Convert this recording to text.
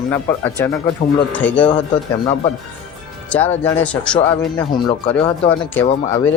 તેમના પર અચાનક જ હુમલો થઈ ગયો હતો. તેમના પર ચાર અજાણ્યા શખ્સો આવીને હુમલો કર્યો હતો અને કહેવામાં આવી.